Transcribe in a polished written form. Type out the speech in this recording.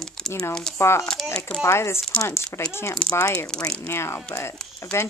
you know, I could buy this punch, but I can't buy it right now. But eventually.